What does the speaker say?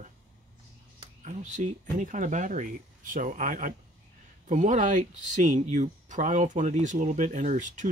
I don't see any kind of battery. So I from what I've seen, you pry off one of these a little bit and there's two